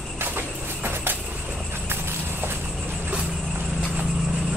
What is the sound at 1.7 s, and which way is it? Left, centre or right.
Horse, right.